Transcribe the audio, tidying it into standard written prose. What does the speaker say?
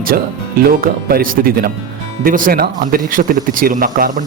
5 ലോക പരിസ്ഥിതി ദിനം. ദിവസേന അന്തരീക്ഷത്തിലെത്തിച്ചേരുന്ന കാർബൺ